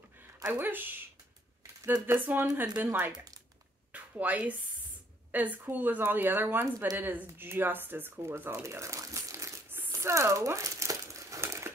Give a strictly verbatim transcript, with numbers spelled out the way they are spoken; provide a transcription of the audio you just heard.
I wish that this one had been like twice as cool as all the other ones, but it is just as cool as all the other ones. So,